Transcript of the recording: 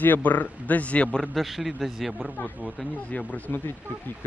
До зебр дошли, до зебр. Вот они, зебры. Смотрите, какие.